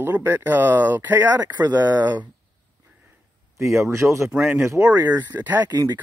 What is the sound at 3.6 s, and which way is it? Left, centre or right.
Speech, right.